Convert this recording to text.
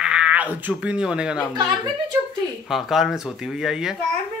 चुप ही नहीं होने का नाम। कार में भी चुप थी। हाँ, कार में सोती हुई आई है। कार में।